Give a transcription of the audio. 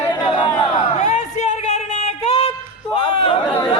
కేసీఆర్ గారి నాయకత్వం.